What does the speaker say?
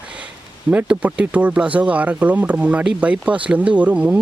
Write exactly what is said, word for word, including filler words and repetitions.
Mettupatti toll பிளாசாவுக்கு அரை kilometre முன்னாடி பைபாஸ்லேருந்து ஒரு முந்நூறு.